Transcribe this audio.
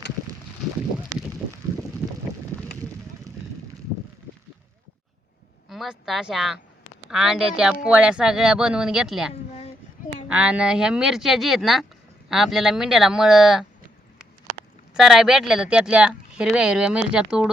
मस्त अशा अंड्याच्या पोळ्या सगळ्या बनवून घेतल्या. आणि ह्या मिरच्या जी आहेत ना, आपल्याला मेंढ्याला मळ चराय भेटलेलं, त्यातल्या हिरव्या हिरव्या मिरच्या तोडून.